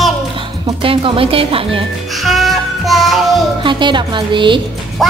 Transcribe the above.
Một kem có mấy cây Thảo nhỉ? Hai cây. Hai cây đọc là gì?